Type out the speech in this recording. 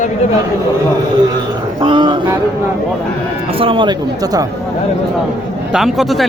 আসসালামু আলাইকুম চাচা, দাম কত চাইলেন?